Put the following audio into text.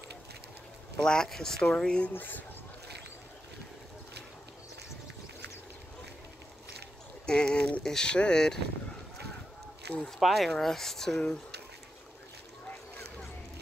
Black historians. And it should inspire us to